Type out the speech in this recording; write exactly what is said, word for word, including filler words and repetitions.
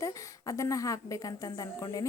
ಅದನ್ನು ಹಾಕ್ಬೇಕಂತಂದು ಅಂದ್ಕೊಂಡೇನಿ.